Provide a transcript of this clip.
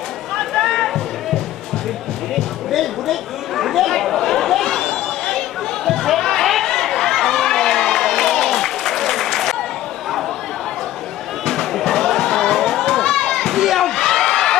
เยี่ยม.